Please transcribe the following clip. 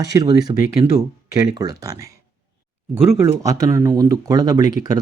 ಆಶೀರ್ವದಿಸಬೇಕೆಂದು ಕೇಳಿಕೊಳ್ಳುತ್ತಾನೆ. ಗುರುಗಳು ಆತನನ್ನು ಒಂದು ಕೊಳದ ಬಳಿಗೆ.